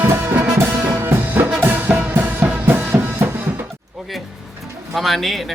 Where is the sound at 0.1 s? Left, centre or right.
Right.